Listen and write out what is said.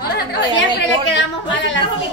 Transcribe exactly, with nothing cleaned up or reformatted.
Siempre le quedamos mal a la